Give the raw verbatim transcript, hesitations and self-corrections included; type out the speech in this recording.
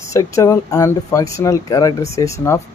Structural and functional characterization of.